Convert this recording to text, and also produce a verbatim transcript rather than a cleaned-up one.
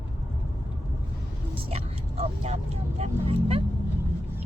야, 옴냠냠냠 맛있다.